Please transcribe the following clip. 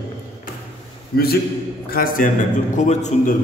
Music ખાસ ધ્યાન રાખજો, ખૂબ જ સુંદર.